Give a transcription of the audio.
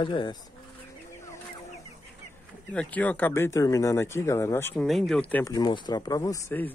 É essa. E aqui eu acabei terminando aqui, galera. Acho que nem deu tempo de mostrar pra vocês.